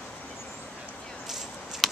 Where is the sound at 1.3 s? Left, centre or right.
Centre.